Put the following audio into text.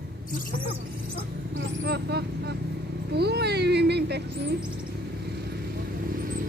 Puma, ele vem bem pertinho.